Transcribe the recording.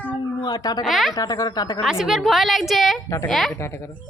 Tata করো, tata করো, tata করো। আসিফের ভয় লাগছে। টাটা করো, টাটা করো।